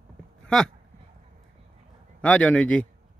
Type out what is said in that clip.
Ha! Nagyon ügyi.